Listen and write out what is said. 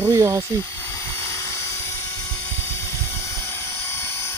Ruidos así.